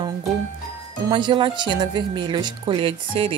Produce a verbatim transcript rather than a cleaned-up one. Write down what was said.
Uma gelatina vermelha, eu escolhi a de cereja.